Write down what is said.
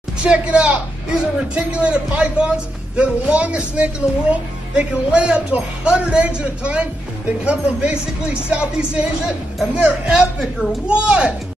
Check it out. These are reticulated pythons. They're the longest snake in the world. They can lay up to 100 eggs at a time. They come from basically Southeast Asia, and they're epic or what?